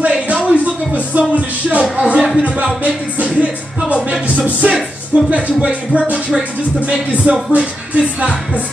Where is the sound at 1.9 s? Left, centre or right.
Right.